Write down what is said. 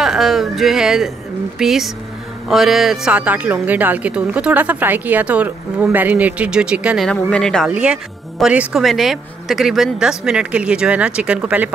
जो है पीस और 7-8 लौंगे डाल के तो उनको थोड़ा सा फ्राई किया था और वो मैरिनेटेड जो चिकन है ना वो मैंने डाल लिया है। और इसको मैंने तकरीबन 10 मिनट के लिए जो है ना चिकन को पहले।